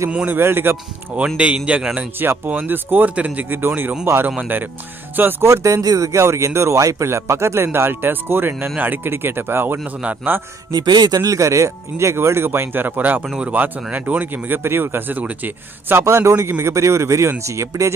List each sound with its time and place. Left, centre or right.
0.3 s speech: right
1.1 s speech: centre
2.0 s speech: right
5.4 s speech: right
10.7 s speech: right
16.1 s speech: right